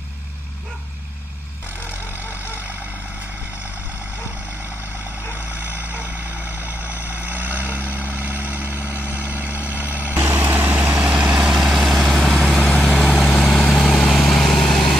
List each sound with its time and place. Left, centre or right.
7.2 s vehicle: right
7.8 s vehicle: left
8.5 s vehicle: right; by 15.0 s centre